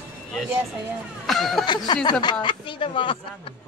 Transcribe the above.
Yes, I am. She's the boss. She's the boss.